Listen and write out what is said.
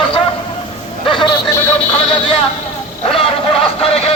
দেশনেত্রী বেগম খালেদা জিয়া ওনার উপর আস্থা রেখে।